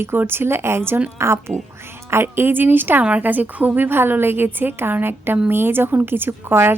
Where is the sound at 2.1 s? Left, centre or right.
Right.